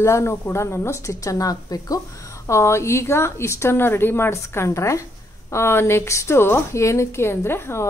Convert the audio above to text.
ಎಲ್ಲನೂ ಕೂಡ ನಾನು ಸ್ಟಿಚ್ಚನ್ನು ಹಾಕಬೇಕು. ಈಗ ಇಷ್ಟನ್ನು ರೆಡಿ ಮಾಡಿಸ್ಕೊಂಡ್ರೆ ನೆಕ್ಸ್ಟು ಏನಕ್ಕೆ ಅಂದರೆ.